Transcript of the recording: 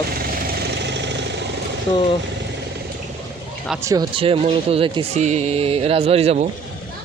তো আজকে হচ্ছে মূলত যাইতেছি রাজবাড়ি যাব।